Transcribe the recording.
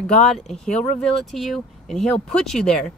God, He'll reveal it to you and He'll put you there.